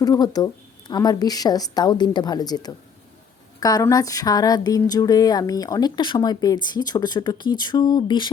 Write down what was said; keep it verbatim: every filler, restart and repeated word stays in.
শুরু হতো, আমার বিশ্বাস তাও দিনটা ভালো যেত। কারণ আজ সারা দিন জুড়ে আমি অনেকটা সময় পেয়েছি ছোট ছোট কিছু বিশেষ।